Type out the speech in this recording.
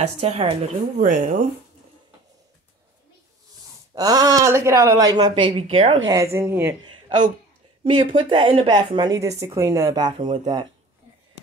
To her little room. Ah, look at all the light my baby girl has in here. Oh, Mia, put that in the bathroom. I need this to clean the bathroom with that.